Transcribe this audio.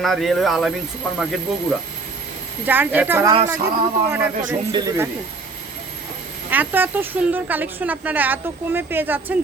Railway Alamin super market, Bogura. যার যেটা ভালো লাগে দ্রুত অর্ডার করেন। Home delivery. এত এত সুন্দর কালেকশন আপনারা এত কমে পেয়ে যাচ্ছেন।